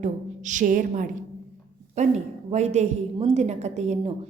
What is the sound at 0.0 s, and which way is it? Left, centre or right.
A woman's voice, right.